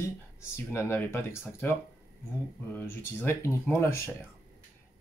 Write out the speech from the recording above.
Si vous n'en avez pas d'extracteur, vous utiliserez uniquement la chair.